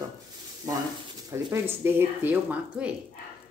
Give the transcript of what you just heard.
Bom, eu falei pra ele, se derreter, eu mato ele.